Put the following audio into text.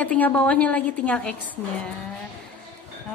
Tinggal bawahnya lagi, tinggal X-nya.